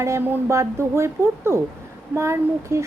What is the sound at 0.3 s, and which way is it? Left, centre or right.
A woman's voice, right.